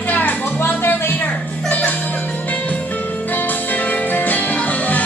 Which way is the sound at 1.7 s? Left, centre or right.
Left.